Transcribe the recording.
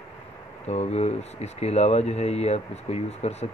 तो इसके अलावा जो है ये आप इसको यूज़ कर सकते।